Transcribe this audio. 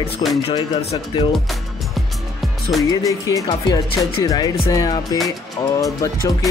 को एंजॉय कर सकते हो। सो ये देखिए काफ़ी अच्छी अच्छी राइड्स हैं यहाँ पे और बच्चों के।